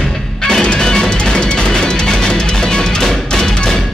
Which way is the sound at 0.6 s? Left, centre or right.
Left.